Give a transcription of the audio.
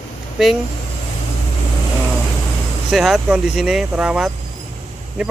Pink. Sehat kondisinya, terawat. Ini.